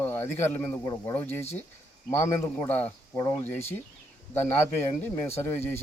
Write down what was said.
అధికారుల మీద కూడా గొడవ చేసి, మా మీద కూడా గొడవలు చేసి దాన్ని ఆపేయండి, మేము సర్వే చేసి.